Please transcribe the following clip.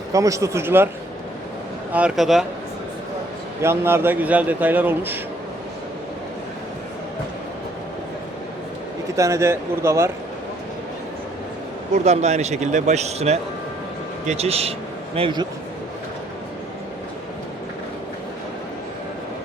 Kamış tutucular arkada, yanlarda güzel detaylar olmuş. İki tane de burada var. Buradan da aynı şekilde baş üstüne geçiş mevcut.